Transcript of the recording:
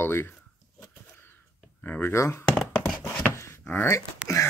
There we go. All right.